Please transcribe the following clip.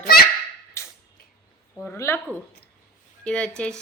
ఒర్లకు. ఇది వచ్చేసి.